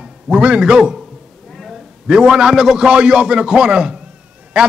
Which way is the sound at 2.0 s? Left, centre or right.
Centre.